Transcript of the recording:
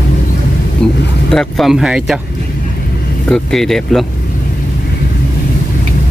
Tác phẩm Hải Châu cực kỳ đẹp luôn.